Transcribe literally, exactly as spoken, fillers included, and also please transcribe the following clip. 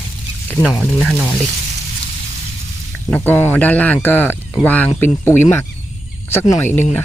อีกหน่อหนึ่งนะคะหน่อเล็ก แล้วก็ด้านล่างก็วางเป็นปุ๋ยหมัก สักหน่อยหนึ่งนะ